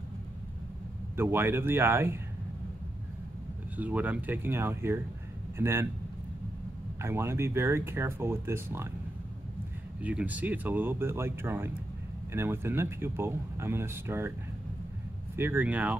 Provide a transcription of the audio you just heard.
The white of the eye, this is what I'm taking out here. And then I want to be very careful with this line. As you can see, it's a little bit like drawing. And then within the pupil, I'm going to start figuring out.